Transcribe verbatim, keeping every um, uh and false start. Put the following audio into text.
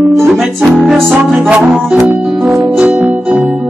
You may think there's something wrong.